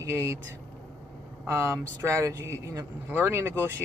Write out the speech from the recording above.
Strategy, you know, learning